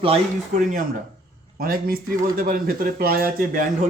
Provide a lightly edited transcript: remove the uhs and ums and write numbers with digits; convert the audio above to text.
Ply use করিনি আমরা। অনেক মিস্ত্রি বলতে পারেন ভেতরে প্লাই আছে, ব্যান্ড।